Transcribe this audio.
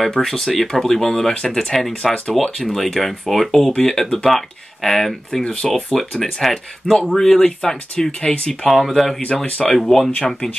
Bristol City are probably one of the most entertaining sides to watch in the league going forward, albeit at the back. Things have sort of flipped on its head. Not really thanks to Kasey Palmer though. He's only started one Championship